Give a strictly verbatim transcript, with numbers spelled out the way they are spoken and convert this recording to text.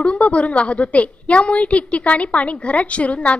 तुडुंब भरून वाहत होते. यामुळे ठिकठिकाणी पाणी घरात शिरून.